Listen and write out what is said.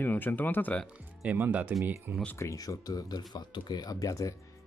1993 e mandatemi uno screenshot del fatto che abbiate